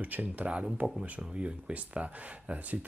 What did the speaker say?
Centrale, un po' come sono io in questa situazione.